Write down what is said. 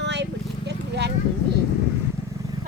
อยพุ่นอีกจักเดือนพุ่นนี่